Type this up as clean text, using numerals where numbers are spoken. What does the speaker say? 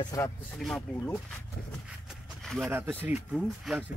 150, 200 ribu yang sudah.